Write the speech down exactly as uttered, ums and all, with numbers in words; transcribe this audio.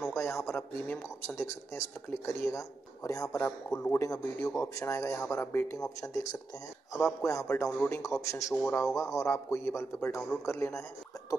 होगा। यहाँ पर आप प्रीमियम का ऑप्शन देख सकते हैं, इस पर क्लिक करिएगा और यहाँ पर आपको लोडिंग वीडियो का ऑप्शन आएगा। यहाँ पर आप वेटिंग ऑप्शन देख सकते हैं। अब आपको यहाँ पर डाउनलोडिंग का ऑप्शन शो हो रहा होगा और आपको ये वॉलपेपर डाउनलोड कर लेना है। तो।